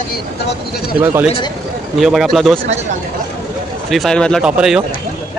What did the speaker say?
हे बघा कॉलेज. यो बघा आपला दोस्त, फ्री फायरमधला टॉपर आहे यो.